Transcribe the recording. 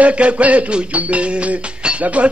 Kwetu jumbe.